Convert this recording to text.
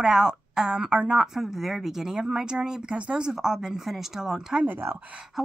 Out are not from the very beginning of my journey because those have all been finished a long time ago.